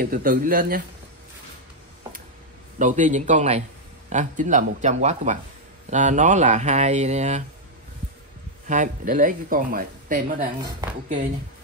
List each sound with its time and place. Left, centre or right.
0.0 s speech: right
2.8 s speech: right
8.6 s speech: right